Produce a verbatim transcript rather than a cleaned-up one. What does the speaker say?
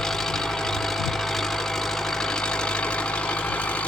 (no speech)